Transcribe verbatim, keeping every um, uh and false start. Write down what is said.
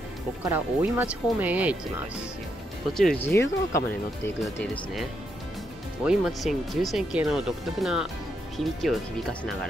ここから大井町方面へ行きます。途中自由が丘まで乗っていく予定ですね。大井町線きゅう線系の独特な響きを響かせながら。